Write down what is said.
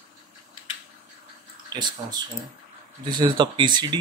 Test constraint. This is the PCD.